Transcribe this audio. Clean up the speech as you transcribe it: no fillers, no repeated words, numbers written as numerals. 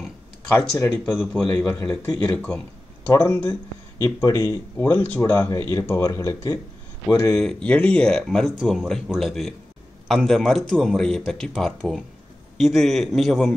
காய்ச்சல் அடிப்பது போல இவர்களுக்கு இருக்கும். தொடர்ந்து இப்படி உடல் சூடாக இருப்பவர்களுக்கு ஒரு எளிய மருத்துவ முறை உள்ளது. அந்த மருத்துவ முறையை பற்றி பார்ப்போம். இது மிகவும்